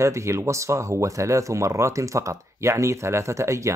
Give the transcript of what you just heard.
هذه الوصفة هو 3 مرات فقط، يعني 3 أيام.